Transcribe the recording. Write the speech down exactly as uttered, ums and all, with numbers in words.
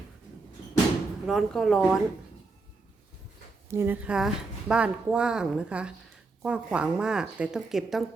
ร้อนก็ร้อน นี่นะคะ บ้านกว้างนะคะ กว้างขวางมาก แต่ต้องเก็บต้อง